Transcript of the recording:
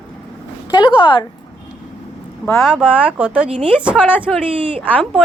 খেলু কর। বাবা, কত জিনিস ছড়াছড়ি। আম।